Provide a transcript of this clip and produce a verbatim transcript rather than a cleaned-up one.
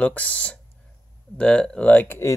Looks that like it.